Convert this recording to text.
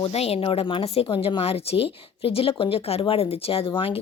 தான் என்னோடய மனசே கொஞ்சம் மாறிச்சு. ஃப்ரிட்ஜில் கொஞ்சம் கருவாடு இருந்துச்சு, அது வாங்கி.